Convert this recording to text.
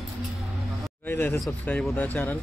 Guys ऐसे subscribe होता है चैनल।